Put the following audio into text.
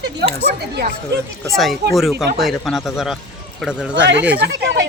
असं सगळं कसं आहे कोरीव काम पहिलं, पण आता जरा पडझड झालेली आहे याची.